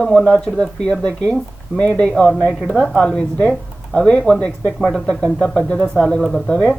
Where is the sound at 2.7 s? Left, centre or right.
Centre.